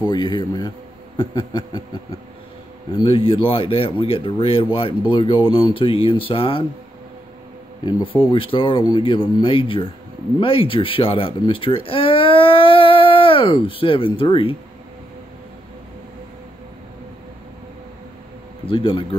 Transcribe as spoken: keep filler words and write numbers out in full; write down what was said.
For you here, man. I knew you'd like that. We got the red, white, and blue going on to you inside. And before we start, I want to give a major, major shout out to Mister oh seven three, because he done a great